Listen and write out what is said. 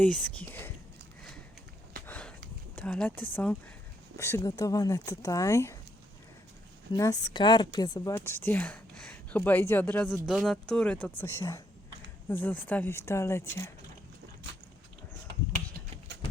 Indyjskich. Toalety są przygotowane tutaj. Na skarpie, zobaczcie. Chyba idzie od razu do natury to, co się zostawi w toalecie. Może.